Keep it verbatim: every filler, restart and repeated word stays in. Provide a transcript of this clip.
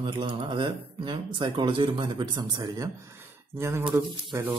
എന്നുള്ളതാണ്. അത് ഞാൻ സൈക്കോളജി വരുമ്പോൾ അതിനെപ്പറ്റി സംസാരിക്കാം. ഞാൻ നിങ്ങളോട് വെലോ.